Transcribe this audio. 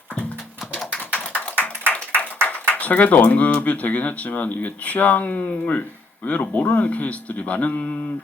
책에도 언급이 되긴 했지만 이게 취향을 의외로 모르는 케이스들이 많은.